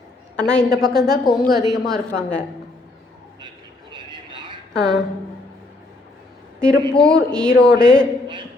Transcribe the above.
அண்ணா, இந்த பக்கம்தான் கொங்கு அதிகமாக இருப்பாங்க. ஆ, திருப்பூர், ஈரோடு.